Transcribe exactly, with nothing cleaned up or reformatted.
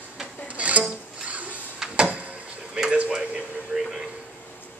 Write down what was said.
Actually, maybe that's why I can't remember anything.